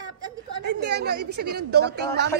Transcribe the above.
Hindi ko alam. Hindi, ano, ibig sabihin ng doting, mami.